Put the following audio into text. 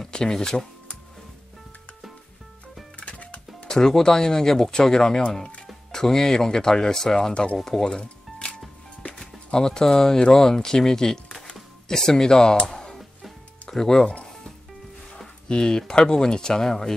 기믹이죠. 들고 다니는 게 목적이라면 등에 이런 게 달려 있어야 한다고 보거든요. 아무튼 이런 기믹이 있습니다. 그리고요, 이 팔 부분 있잖아요.